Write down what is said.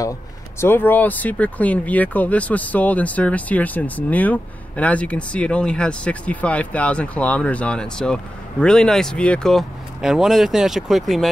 So overall, super clean vehicle. This was sold and serviced here since new, and as you can see, it only has 65,000 kilometers on it. So really nice vehicle. And one other thing I should quickly mention.